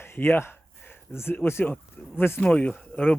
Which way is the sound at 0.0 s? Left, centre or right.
Left.